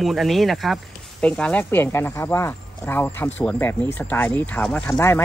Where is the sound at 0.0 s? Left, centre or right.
Centre.